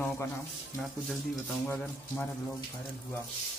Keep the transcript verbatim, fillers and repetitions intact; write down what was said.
गाँव का नाम मैं आपको जल्दी बताऊंगा अगर हमारा ब्लॉग वायरल हुआ।